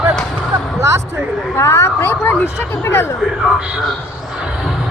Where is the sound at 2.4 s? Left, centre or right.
Left.